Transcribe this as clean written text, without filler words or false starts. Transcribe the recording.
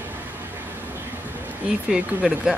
ഈ ഫേക്ക് എടുക്കുക.